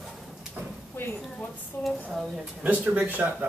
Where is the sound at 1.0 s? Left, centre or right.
Left.